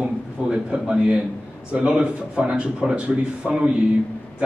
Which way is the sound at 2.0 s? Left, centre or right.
Right.